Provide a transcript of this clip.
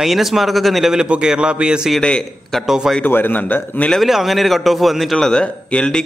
Minus മാർക്കൊക്കെ നിലവിൽ ഇപ്പോൾ കേരള PSCയുടെ കട്ട് ഓഫ് ആയിട്ട് വരുന്നുണ്ട്. നിലവിൽ അങ്ങനെ ഒരു കട്ട് ഓഫ് വന്നിട്ടുള്ളത് LD.